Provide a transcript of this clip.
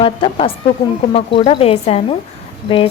తర్వాత పసుపు కుంకుమ కూడా వేశాను.